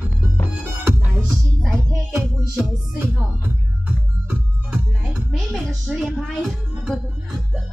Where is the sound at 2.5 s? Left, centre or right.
Centre.